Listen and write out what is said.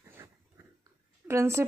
Principal.